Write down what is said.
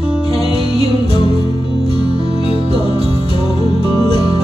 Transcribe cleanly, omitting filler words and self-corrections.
Hey, you know you're going to fall.